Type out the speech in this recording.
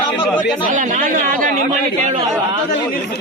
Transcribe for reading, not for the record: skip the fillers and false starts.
ಅಲ್ಲ, ನಾನು ಆಗ ನಿಮ್ಮಲ್ಲಿ ಕೇಳುವಾಗ.